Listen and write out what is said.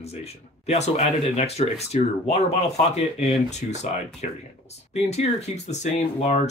They also added an extra exterior water bottle pocket and two side carry handles. The interior keeps the same large